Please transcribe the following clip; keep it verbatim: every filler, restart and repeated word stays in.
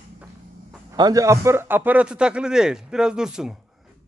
Ancak apar, aparatı takılı değil. Biraz dursun.